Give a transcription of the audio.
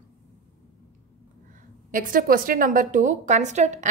Next question number 2. Construct